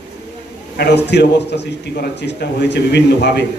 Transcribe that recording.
একটা অস্থির অবস্থা সৃষ্টি করার চেষ্টা হয়েছে বিভিন্নভাবে।